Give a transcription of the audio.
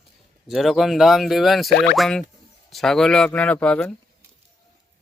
যেরকম দাম দিবেন সেরকম ছাগলও আপনারা পাবেন।